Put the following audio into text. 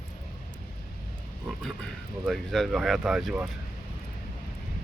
Burada güzel bir hayat ağacı var.